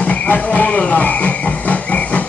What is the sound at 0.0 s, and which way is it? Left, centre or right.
Speech, left.